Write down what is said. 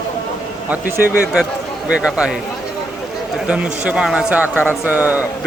अतिशय वेगात वेगात आहे. ते धनुष्यबाणाच्या आकाराचं.